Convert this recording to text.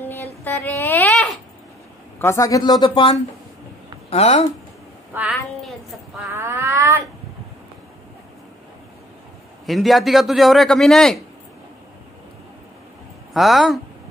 नेलत रे. कसा घेतलं होतं पान? हा? पान नेलत पान. हिंदी आती का तुझे? हो रे कमी नाही. हा.